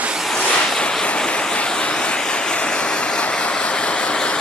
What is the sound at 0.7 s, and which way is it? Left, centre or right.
Vehicle, centre.